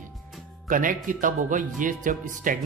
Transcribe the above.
Connect की तब होगा ये जब।